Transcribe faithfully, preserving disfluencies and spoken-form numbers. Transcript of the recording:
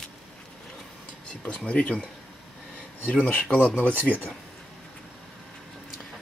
Если посмотреть, он зелено-шоколадного цвета.